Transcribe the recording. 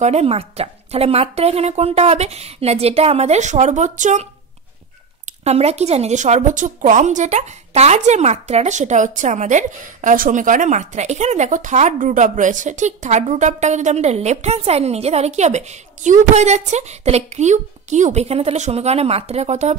মাত্রা। তাহলে মাত্রা এখানে কোনটা হবে না, যেটা আমাদের সর্বোচ্চ, আমরা কি জানি যে সর্বোচ্চ ক্রম যেটা, তার যে মাত্রাটা সেটা হচ্ছে আমাদের সমীকরণের মাত্রা। এখানে দেখো third root of রয়েছে, ঠিক থার্ড রুট অফটাকে যদি আমরা লেফট হ্যান্ড সাইডে নিয়ে যাই তাহলে কি হবে, কিউব হয়ে যাচ্ছে। তাহলে কিউব এখানে তাহলে সমীকরণের মাত্রা কত হবে?